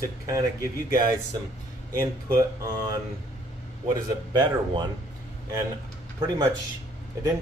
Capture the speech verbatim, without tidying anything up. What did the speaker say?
To kind of give you guys some input on what is a better one, and pretty much it didn't.